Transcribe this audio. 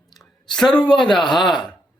ಸರ್ವದಃ.